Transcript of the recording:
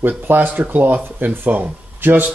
with plaster cloth and foam. Just